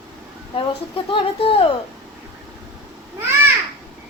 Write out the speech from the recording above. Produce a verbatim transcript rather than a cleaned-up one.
ওষুধ খেতে হবে তো? না।